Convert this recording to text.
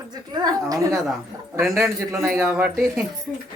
అవును కదా, రెండు రెండు చెట్లు ఉన్నాయి కాబట్టి.